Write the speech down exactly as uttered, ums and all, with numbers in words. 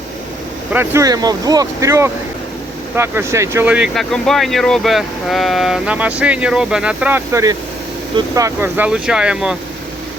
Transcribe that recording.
Працюємо вдвох, втрьох. Також ще й чоловік на комбайні робить, е, на машині робить, на тракторі. Тут також залучаємо.